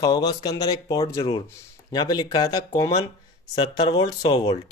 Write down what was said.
होगा उसके अंदर एक पोर्ट ज़रूर। यहाँ पे लिखा था common 70 volt 100 volt.